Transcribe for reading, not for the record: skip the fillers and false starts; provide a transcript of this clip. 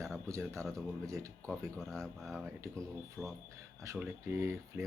যারা বুঝে তারা তো বলবে যে এটি কপি করা বা এটি কোনো ফ্লপ। আসলে একটি ফিল্ম।